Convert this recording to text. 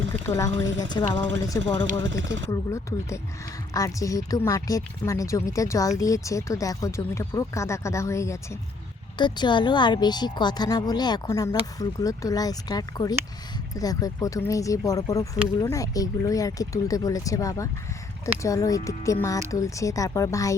কিন্তু তোলা হয়ে গেছে। বাবা বলেছে বড় বড় দেখে ফুলগুলো তুলতে। আর যেহেতু মাঠে মানে জমিতে জল দিয়েছে, তো দেখো জমিটা পুরো কাদা কাদা হয়ে গেছে। তো চলো আর বেশি কথা না বলে এখন আমরা ফুলগুলো তোলা স্টার্ট করি। তো দেখো প্রথমেই যে বড় বড় ফুলগুলো না, এইগুলোই আর কি তুলতে বলেছে বাবা। তো চলো এদিক দিয়ে মা তুলছে, তারপর ভাই।